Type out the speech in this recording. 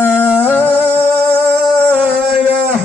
إله.